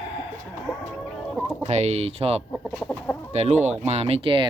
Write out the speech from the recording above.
ใครชอบ แต่ลูกออกมาไม่แจ้